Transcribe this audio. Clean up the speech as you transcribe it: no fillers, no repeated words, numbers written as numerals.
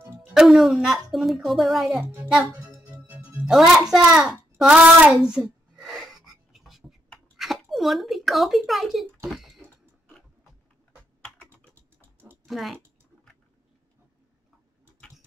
Oh no, that's gonna be copyrighted. No. Alexa, pause. I don't want to be copyrighted. Right.